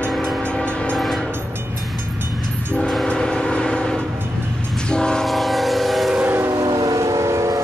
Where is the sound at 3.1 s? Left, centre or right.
Centre.